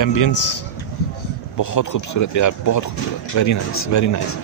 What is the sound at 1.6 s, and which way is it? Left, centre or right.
A man's voice, left.